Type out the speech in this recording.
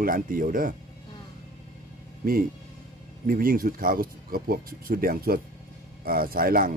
หลานตีเอาเด้อ ค่ะ มีผู้หญิงชุดขาวกับพวกชุดแดง ชุดสายล่าง